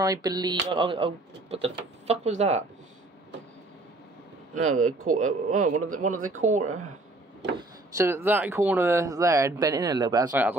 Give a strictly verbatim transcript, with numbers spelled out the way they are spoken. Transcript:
I believe. Oh, oh, what the fuck was that? No, the corner. Oh, one of the one of the corner. So that corner there had bent in a little bit as I, as